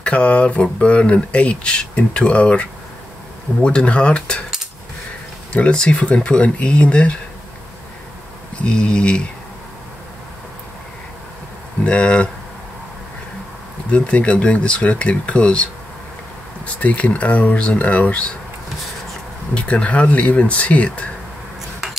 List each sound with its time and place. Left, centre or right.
0.0 s speech: left
5.5 s speech: centre
8.6 s speech: centre
11.8 s speech: centre
13.8 s speech: left
19.5 s speech: left